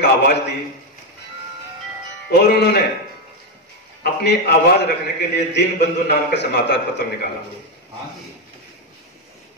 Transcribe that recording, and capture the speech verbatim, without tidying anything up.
आवाज दी और उन्होंने अपनी आवाज रखने के लिए दीनबंधु नाम का समाचार पत्र निकाला।